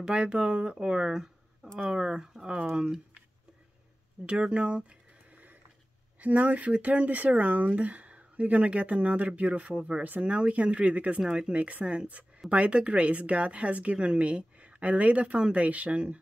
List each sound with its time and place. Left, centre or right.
0.0 s speech: centre
4.3 s a woman's voice: right
6.2 s a woman's voice: right
11.1 s a woman's voice: centre